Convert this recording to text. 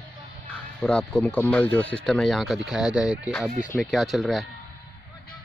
और आपको मुकम्मल जो सिस्टम है यहाँ का दिखाया जाए कि अब इसमें क्या चल रहा है।